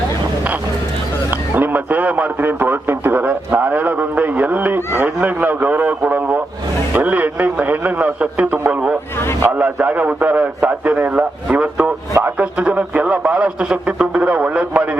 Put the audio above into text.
ನಿಮ್ಮ ಸೇವೆ ಮಾಡ್ತೀನಿ ಅಂತ ಹೊರಟು ನಿಂತಿದ್ದಾರೆ. ನಾನು ಹೇಳೋದೊಂದೇ, ಎಲ್ಲಿ ಹೆಣ್ಣಿಗೆ ನಾವು ಗೌರವ ಕೊಡಲ್ವೋ, ಎಲ್ಲಿ ಹೆಣ್ಣಿಗೆ ನಾವು ಶಕ್ತಿ ತುಂಬಲ್ವೋ, ಅಲ್ಲ ಜಾಗ ಉದ್ಧಾರ ಆಗಕ್ ಸಾಧ್ಯನೇ ಇಲ್ಲ. ಇವತ್ತು ಸಾಕಷ್ಟು ಜನಕ್ಕೆಲ್ಲ ಬಹಳಷ್ಟು ಶಕ್ತಿ ತುಂಬಿದ್ರೆ ಒಳ್ಳೇದ್ ಮಾಡಿದೀವಿ.